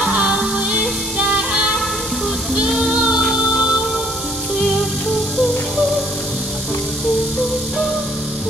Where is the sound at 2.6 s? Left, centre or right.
Centre.